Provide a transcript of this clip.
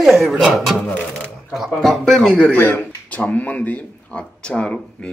ഇവിടെ കപ്പയും മീൻകറിയാ, ചമ്മന്തിയും അച്ചാറും.